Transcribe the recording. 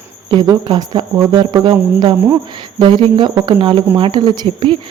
ఏదో కాస్త ఓదార్పుగా ఉందాము, ధైర్యంగా ఒక నాలుగు మాటలు చెప్పి.